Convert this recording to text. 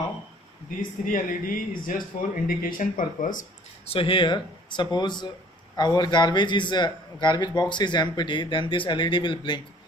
These three LED is just for indication purpose. So here suppose our garbage box is empty, then this LED will blink.